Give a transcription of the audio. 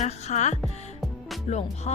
นะคะ หลวงพ่อ